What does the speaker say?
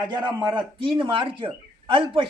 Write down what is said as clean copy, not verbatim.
राजाराम महाराज 3 मार्च अल्प.